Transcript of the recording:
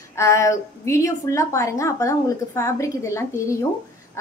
Video ஃபுல்லாக பாருங்கள், அப்போ தான் உங்களுக்கு ஃபேப்ரிக் இதெல்லாம் தெரியும்.